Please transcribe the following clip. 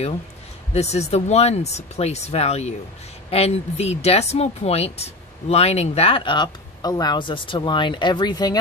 This is the ones place value. And the decimal point, lining that up, allows us to line everything